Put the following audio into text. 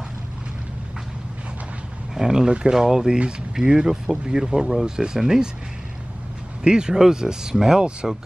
And look at all these beautiful, beautiful roses. And these roses smell so